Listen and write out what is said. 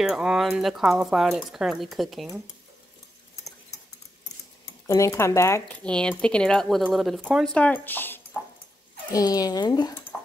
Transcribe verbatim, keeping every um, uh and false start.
On the cauliflower that's currently cooking. And then come back and thicken it up with a little bit of cornstarch and